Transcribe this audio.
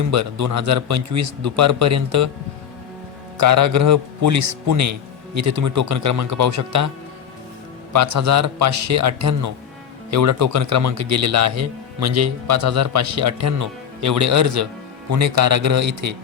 November 2025 दुपारपर्यंत कारागृह police Pune इथे तुम्ही टोकन क्रमांक पाहू शकता, 5598 एवढा टोकन क्रमांक गेलेला आहे. म्हणजे 5598 एवढे अर्ज पुणे कारागृह इथे.